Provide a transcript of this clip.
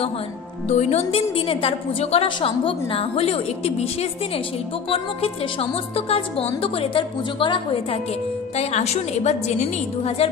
হন। দৈনন্দিন দিনে তার পুজো করা সম্ভব না হলেও একটি বিশেষ দিনে শিল্পকর্মক্ষেত্রে সমস্ত কাজ বন্ধ করে তার পুজো করা হয়ে থাকে। তাই আসুন এবার জেনে নিই 2000।